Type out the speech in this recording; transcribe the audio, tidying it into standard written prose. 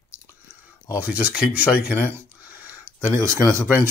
Or if you just keep shaking it, then it was going to eventually.